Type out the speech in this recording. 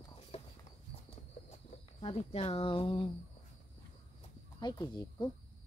サビちゃん。はい、キジくん。